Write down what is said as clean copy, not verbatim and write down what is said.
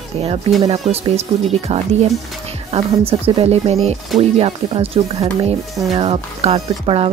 हैं। अब ये मैंने आपको स्पेस पूरी दिखा दी है। अब हम सबसे पहले मैंने कोई भी आपके पास जो घर में कारपेट पड़ा।